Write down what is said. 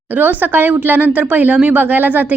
रोज सकाळी उठल्यानंतर पहिलं मी बघायला जाते.